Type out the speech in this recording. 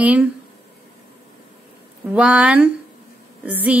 1 0.